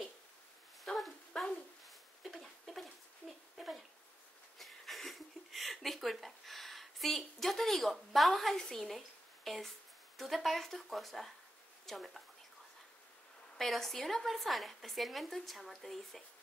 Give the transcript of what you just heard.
Toma tu baile. Ve para allá, ve para allá, ve para allá. Disculpa. Si yo te digo, vamos al cine, es tú te pagas tus cosas, yo me pago mis cosas. Pero si una persona, especialmente un chamo, te dice,